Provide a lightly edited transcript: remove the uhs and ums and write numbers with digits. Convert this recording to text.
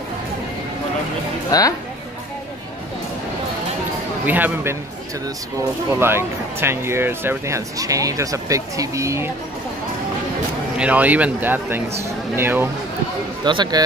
Huh? We haven't been to this school for like 10 years. Everything has changed. There's a big TV. You know, even that thing's new. Those are good.